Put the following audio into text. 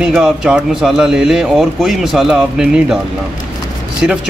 का आप चाट मसाला ले लें और कोई मसाला आपने नहीं डालना, सिर्फ।